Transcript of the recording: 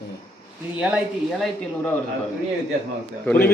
இது 7700 வருது பாருங்க. துணியே வித்தியாசமாக இருக்கு சார். துணி.